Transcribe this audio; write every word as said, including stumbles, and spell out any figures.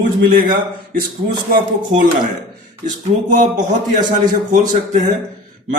मिलेगा, इस स्क्रूज को आपको खोलना है। इस स्क्रू को आप बहुत ही आसानी से खोल सकते हैं। मैं।